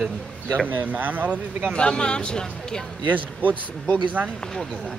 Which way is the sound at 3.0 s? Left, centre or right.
Right.